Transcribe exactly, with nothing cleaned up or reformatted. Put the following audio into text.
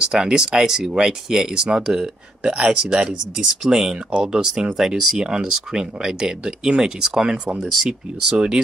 Understand, this I C right here is not the, the I C that is displaying all those things that you see on the screen right there. The image is coming from the C P U. So this